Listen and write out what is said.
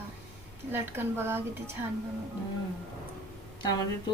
लटकन बघा किती छान बनवलं. त्यामध्ये तू.